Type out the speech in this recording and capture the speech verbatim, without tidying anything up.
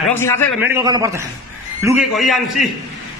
रक्सी खान्छ, यसलाई मेडिकल गर्नुपर्छ। लुकेको है, जानुहोस्।